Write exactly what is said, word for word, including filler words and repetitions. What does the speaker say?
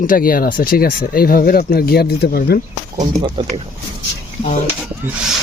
তিনটা গিয়ার আছে, ঠিক আছে। এইভাবে আপনার গিয়ার দিতে পারবেন। কোন দেখো। আর।